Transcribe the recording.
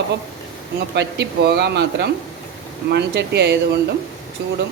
അപ്പം അങ്ങ് പറ്റിപ്പോകാൻ മാത്രം മൺചട്ടി ആയതുകൊണ്ടും ചൂടും.